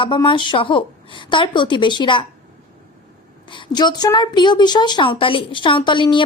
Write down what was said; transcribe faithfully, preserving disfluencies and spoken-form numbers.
বাবা মা সহ তার প্রতিবেশীরা। জ্যোৎস্নার প্রিয় বিষয় সাঁওতালি। সাঁওতালি নিয়ে।